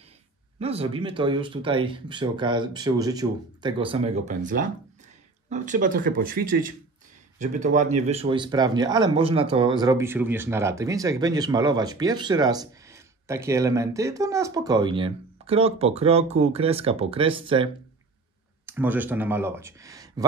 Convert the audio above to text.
No, zrobimy to już tutaj przy użyciu tego samego pędzla. No, trzeba trochę poćwiczyć, żeby to ładnie wyszło i sprawnie, ale można to zrobić również na raty. Więc jak będziesz malować pierwszy raz takie elementy, to na spokojnie. Krok po kroku, kreska po kresce możesz to namalować.